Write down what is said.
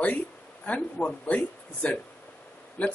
Y and one by Z. Let's